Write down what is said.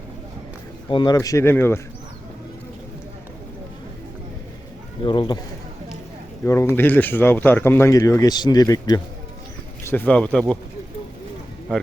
Onlara bir şey demiyorlar. Yoruldum. Yoruldum değil de şu zabıta arkamdan geliyor. Geçsin diye bekliyorum. İşte zabıta bu.